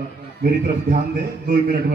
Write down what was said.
मेरी तरफ ध्यान दें, 2 ही मिनट में।